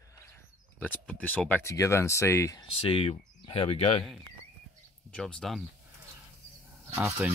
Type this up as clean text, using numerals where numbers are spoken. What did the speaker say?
Let's put this all back together and see how we go. Okay. Job's done. After